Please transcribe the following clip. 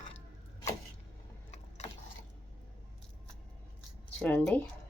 చూడండి.